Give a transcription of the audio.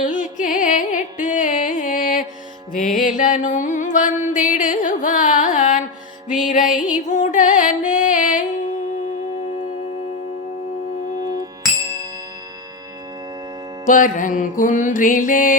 கேட்டு வேலனும் வந்திடுவான் விரைவுடனே. பரங்குன்றிலே.